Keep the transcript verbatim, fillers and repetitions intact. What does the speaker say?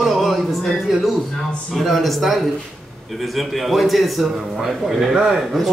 On, hold on. If it's empty, you lose. You don't understand it. If it's empty, I lose. Point is, so. One point nine.